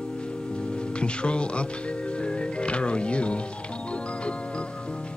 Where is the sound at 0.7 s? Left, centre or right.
Left.